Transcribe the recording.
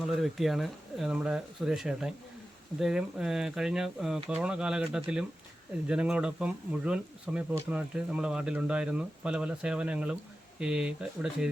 എന്നുള്ളൊരു വ്യക്തിയാണ് നമ്മുടെ സുരേഷ് ചേട്ടൻ. അദ്ദേഹം കഴിഞ്ഞ കൊറോണ കാലഘട്ടത്തിലും ജനങ്ങളോടൊപ്പം മുഴുവൻ സമയപ്രവർത്തനമായിട്ട് നമ്മുടെ വാർഡിലുണ്ടായിരുന്നു. പല പല സേവനങ്ങളും ഇവിടെ.